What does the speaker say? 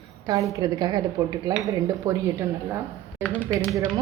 தாளிக்கிறதுக்காக அதை போட்டுக்கலாம். இது ரெண்டும் பொரியட்டும் நல்லா. பெருஞ்சீரகமும்.